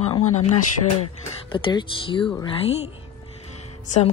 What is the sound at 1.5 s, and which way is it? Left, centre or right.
Speech, centre.